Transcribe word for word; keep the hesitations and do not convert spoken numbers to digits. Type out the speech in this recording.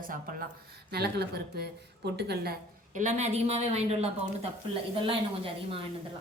சாப்பிட்லாம். நிலக்கடலை பருப்பு, பொட்டுக்கடலை எல்லாமே அதிகமாகவே வாங்கிட்டு வரலாம்ப்பா, ஒன்றும் தப்பு இல்லை. இதெல்லாம் இன்னும் கொஞ்சம் அதிகமாக வாங்கிட்டு வந்துடலாம்.